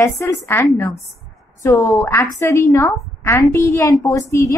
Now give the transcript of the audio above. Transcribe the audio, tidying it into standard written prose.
Vessels and nerves. So axillary nerve, anterior and posterior.